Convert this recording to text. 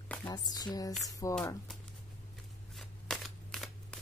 Let's choose 4.